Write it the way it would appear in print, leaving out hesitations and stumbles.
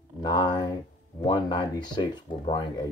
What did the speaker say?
9, 196 will bring a